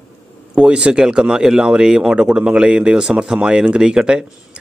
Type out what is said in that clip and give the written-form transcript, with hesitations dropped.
Voice കേൾക്കുന്ന എല്ലാവരെയും അവരുടെ കുടുംബങ്ങളെയും ദൈവം സമർത്ഥമായി അനുഗ്രഹിക്കട്ടെ.